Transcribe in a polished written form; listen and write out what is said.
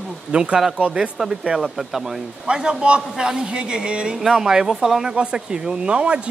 De um caracol desse tabitela, tá de tamanho. Mas eu boto fé, a ninja guerreira, hein? Não, mas eu vou falar um negócio aqui, viu? Não adianta.